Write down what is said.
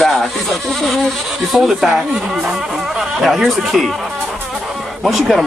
Back. He's like, what the heck? You fold it back. Now here's the key. Once you got them